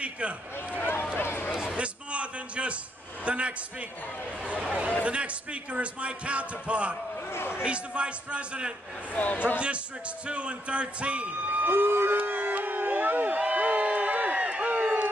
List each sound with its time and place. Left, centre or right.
0.0 s a man's voice: right
0.7 s speech: left
1.8 s a man's voice: right
5.0 s speech: right
7.2 s a sound: left
7.6 s a man's voice: right
9.1 s a man's voice: left
9.6 s speech: right
11.7 s speech: right
12.2 s a sound: right
13.5 s crowd: right